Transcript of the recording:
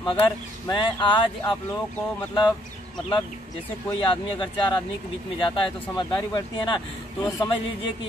मगर मैं आज आप लोगों को मतलब जैसे कोई आदमी अगर चार आदमी के बीच में जाता है तो समझदारी बढ़ती है ना, तो समझ लीजिए कि।